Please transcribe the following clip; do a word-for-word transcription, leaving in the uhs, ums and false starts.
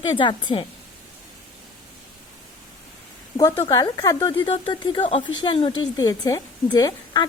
যাচ্ছে। গতকাল খাদ্য অধিদপ্তর থেকে অফিসিয়াল নোটিশ দিয়েছে যে।